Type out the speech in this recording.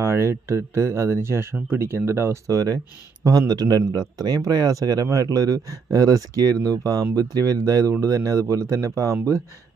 താഴെ ഇട്ടിട്ട് അതിന് ശേഷം പിടിക്കേണ്ട ഒരു അവസ്ഥ വരെ വന്നിട്ടുണ്ടായിരുന്നു. അത്രയും പ്രയാസകരമായിട്ടുള്ളൊരു റെസ്ക്യൂ ആയിരുന്നു. പാമ്പ് ഇത്തിരി വലുതായതുകൊണ്ട് തന്നെ, അതുപോലെ തന്നെ പാമ്പ്.